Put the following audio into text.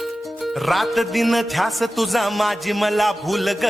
रात दिन ध्यास तुझा माझी मला भूल ग.